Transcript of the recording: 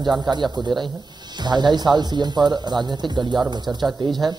जानकारी आपको दे रही हैं। 2.5-2.5 साल सीएम पर राजनीतिक गलियारों में चर्चा तेज है।